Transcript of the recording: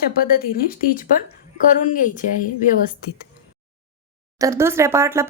अशा पद्धतीने स्टिच पण करून घ्यायची आहे व्यवस्थित. तर दुसऱ्या पार्टला.